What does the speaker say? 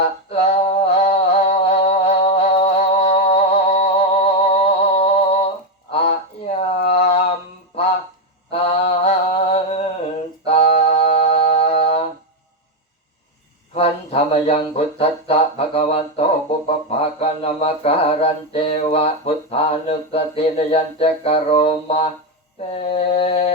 โล ayambhadantā. Handa mayaṃ buddhassa bhagavato pubbabhāganamakārañceva buddhānussatinayañca karoma se.